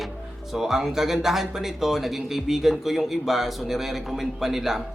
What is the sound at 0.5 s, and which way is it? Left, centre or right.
Speech, centre.